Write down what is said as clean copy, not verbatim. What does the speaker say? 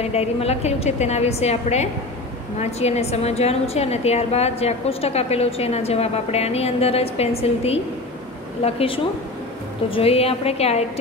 ડાયરીમાં લખેલું છે તેના વિશે આપણે વાંચી અને સમજવાનું છે અને ત્યારબાદ જે આ કોષ્ટક આપેલો છે એના જવાબ આપણે આની અંદર જ પેન્સિલથી લખીશું. તો જોઈએ આપણે કે આ.